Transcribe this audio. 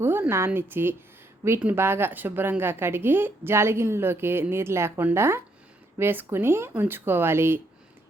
నాననిచ్చి వీటిని బాగా శుభ్రంగా కడిగి జాలిగిన్నెలోకి నీరు లేకుండా వేసుకుని ఉంచుకోవాలి.